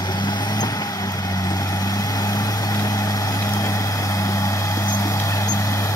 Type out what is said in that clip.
(no speech)